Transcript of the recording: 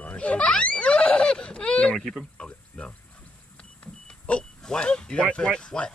You don't want to keep him? Okay, no. Oh, Wyatt, you got a fish. Wyatt.